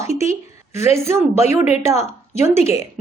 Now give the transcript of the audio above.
ಮಾಹಿತಿ, resume, biodata ಯೊಂದಿಗೆ.